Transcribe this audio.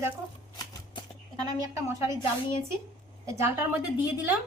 দেখো, এখানে আমি একটা মশারির জাল নিয়েছি, এই জালটার মধ্যে দিয়ে দিলাম।